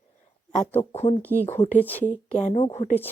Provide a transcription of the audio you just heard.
এতক্ষণ কি ঘটেছে, কেন ঘটেছে।